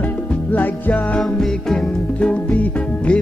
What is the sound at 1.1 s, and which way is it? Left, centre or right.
Music, centre.